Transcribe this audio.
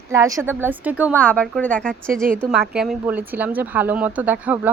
লাল সাদা ব্লাউজটাকেও মা আবার করে দেখাচ্ছে, যেহেতু মাকে আমি বলেছিলাম যে ভালো মতো দেখাও।